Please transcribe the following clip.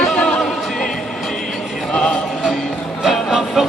Лейтенанты,